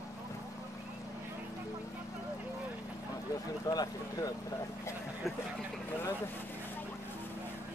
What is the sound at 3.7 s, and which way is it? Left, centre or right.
Speech, left.